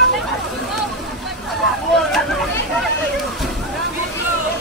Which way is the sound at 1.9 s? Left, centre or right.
Centre.